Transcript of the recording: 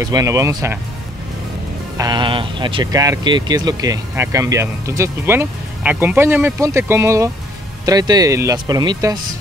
Pues bueno, vamos a checar qué es lo que ha cambiado. Entonces, pues bueno, acompáñame, ponte cómodo, tráete las palomitas.